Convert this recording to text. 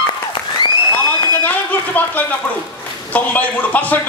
సామాజిక న్యాయం గురించి మాట్లాడినప్పుడు 93%